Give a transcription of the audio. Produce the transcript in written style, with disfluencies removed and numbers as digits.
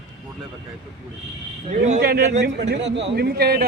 ಕೂಡಲೇಬೇಕಾಯಿತು, ಕೂಡಿದ್ವಿ. ನಿಮ್ಮ ಕ್ಯಾಂಡಿಡೇಟ್.